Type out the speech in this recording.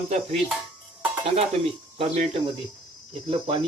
आमचा फ्रीज सांगा तुम्ही कमेंटमध्ये. इथलं पाणी.